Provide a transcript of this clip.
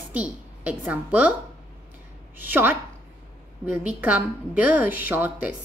Example, short will become the shortest.